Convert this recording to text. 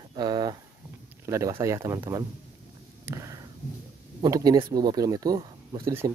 sudah dewasa ya teman-teman. Untuk jenis Bulbophyllum itu mesti